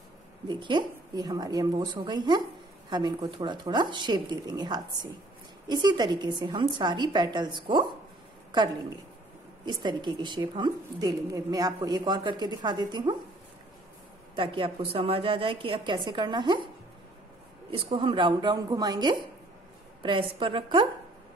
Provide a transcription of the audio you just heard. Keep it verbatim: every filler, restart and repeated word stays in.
देखिए ये हमारी एम्बोस हो गई है। हम इनको थोड़ा थोड़ा शेप दे देंगे हाथ से। इसी तरीके से हम सारी पेटल्स को कर लेंगे। इस तरीके की शेप हम दे लेंगे। मैं आपको एक और करके दिखा देती हूँ ताकि आपको समझ आ जाए कि अब कैसे करना है। इसको हम राउंड राउंड घुमाएंगे प्रेस पर रखकर।